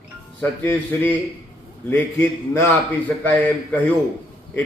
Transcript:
સચિવશ્રી લેખિત ન આપી શકાય એમ કહ્યું.